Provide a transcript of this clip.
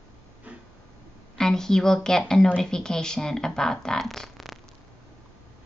And he will get a notification about that.